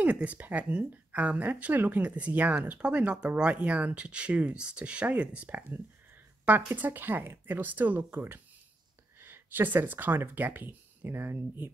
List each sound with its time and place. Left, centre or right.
0.0 s speech: centre